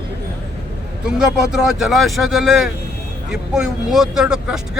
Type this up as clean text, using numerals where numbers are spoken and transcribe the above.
ತುಂಗಭದ್ರಾ ಜಲಾಶಯದಲ್ಲಿ 32 ಕ್ರಸ್ಟ್.